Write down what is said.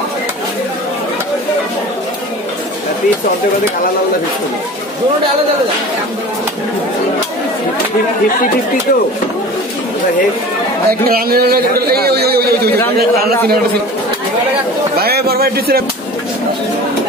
Piece অর্ধেক অর্ধেক আলাদা আলাদা পিস করবো। 50-50 তো। ভাই বড় ভাই।